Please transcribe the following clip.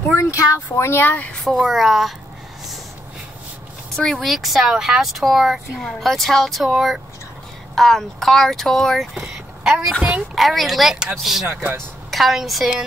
We're in California for 3 weeks, so house tour, hotel tour, car tour, everything, every lit. Absolutely not, guys. Coming soon.